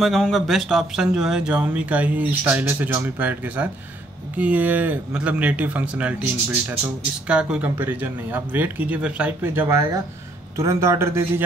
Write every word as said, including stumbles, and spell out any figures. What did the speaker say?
मैं कहूँगा best option जो है Xiaomi का ही स्टाइलस है Xiaomi pad के साथ, कि ये मतलब native functionality inbuilt है, तो इसका कोई कंपैरिजन नहीं। आप वेट कीजिए, वेबसाइट पे जब आएगा तुरंत ऑर्डर दे दीजिए।